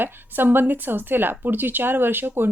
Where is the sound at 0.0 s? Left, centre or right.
Right.